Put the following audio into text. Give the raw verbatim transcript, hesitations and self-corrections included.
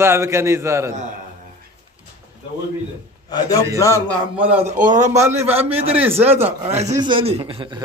صاحبك نزار هذا. هذا هو بلال. هذا نزار الله عمر هذا، وراه مالي في عمي إدريس، هذا عزيز علي.